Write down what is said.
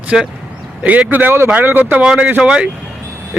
এই একটু দেখো তো, ভাইরাল করতে পারো নাকি সবাই।